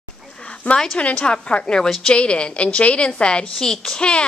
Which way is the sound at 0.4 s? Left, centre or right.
Left.